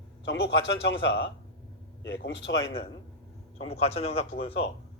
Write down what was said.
정부 과천청사, 공수처가 있는 정부 과천청사 부근에서.